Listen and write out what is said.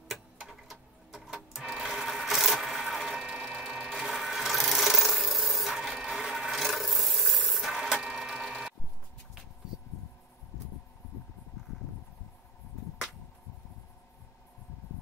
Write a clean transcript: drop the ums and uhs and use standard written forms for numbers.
(no speech)